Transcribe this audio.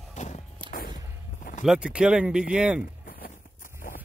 Let the killing begin.